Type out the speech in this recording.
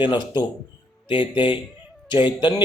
नसतो, ते ते चैतन्य.